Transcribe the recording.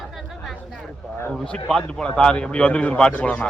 ஒரு விசிட் பார்த்துட்டு போகலாம், தார் எப்படி வந்திருக்குதுன்னு பார்த்து போகலாம்.